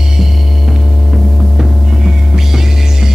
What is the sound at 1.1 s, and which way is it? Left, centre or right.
Hum, centre.